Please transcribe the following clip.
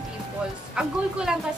Pimples. Ang goal ko lang kasi